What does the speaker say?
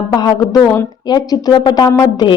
भाग 2 या चित्रपटामध्ये.